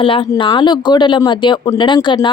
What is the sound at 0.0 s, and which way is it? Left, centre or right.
Speech, left.